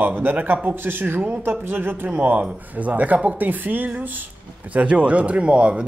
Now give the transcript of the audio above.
Daí daqui a pouco você se junta, precisa de outro imóvel. Exato. Daqui a pouco tem filhos, precisa de outro imóvel.